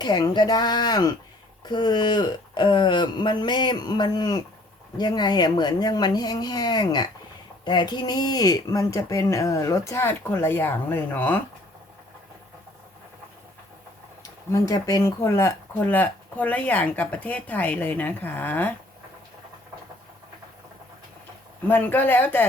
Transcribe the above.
แข็งกระด้าง คือมันไม่มันยังไงอ่ะเหมือนยังมันแห้งๆอ่ะแต่ที่นี่มันจะเป็นรสชาติคนละอย่างเลยเนาะ มันจะเป็นคนละอย่างกับประเทศไทยเลยนะคะ มันก็แล้วแต่